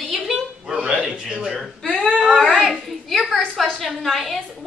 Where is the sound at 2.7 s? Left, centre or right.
Centre.